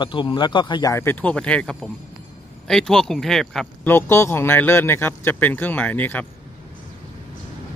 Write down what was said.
ปทุมแล้วก็ขยายไปทั่วประเทศครับผม ไอ้ทั่วกรุงเทพครับโลโก้ของนายเลิศนะครับจะเป็นเครื่องหมายนี้ครับ